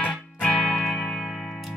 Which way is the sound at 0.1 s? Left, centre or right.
Left.